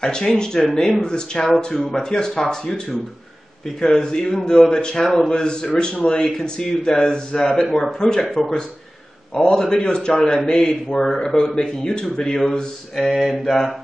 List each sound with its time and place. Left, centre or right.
0.0 s a man's voice: centre
12.9 s mantra: centre
13.4 s mantra: centre